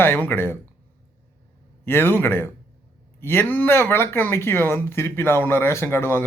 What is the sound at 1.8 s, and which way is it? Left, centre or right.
A man's voice, left.